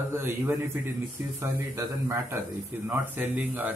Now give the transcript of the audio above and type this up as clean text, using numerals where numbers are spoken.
Even if it is mixed soil, it doesn't matter. If it is not selling or